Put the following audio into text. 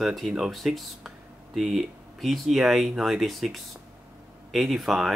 1306, the PCA 9685.